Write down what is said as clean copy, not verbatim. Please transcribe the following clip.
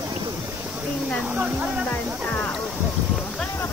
Tingnan niyo, ang daming tao.